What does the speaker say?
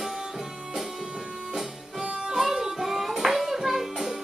There we go. Here's the one.